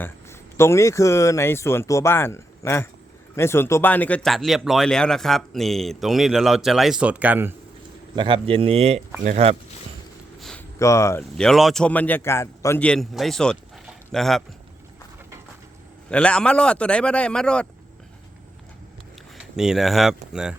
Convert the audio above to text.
ตรงนี้คือในส่วนตัวบ้านนะ ในส่วนตัวบ้านนี่ก็จัดเรียบร้อยแล้วนะครับ นี่ตรงนี้เดี๋ยวเราจะไลฟ์สดกันนะครับ เย็นนี้นะครับ ก็เดี๋ยวรอชมบรรยากาศตอนเย็นไลฟ์สดนะครับ แล้วเอามารอดตัวไหนมาได้มารอด นี่นะครับนะ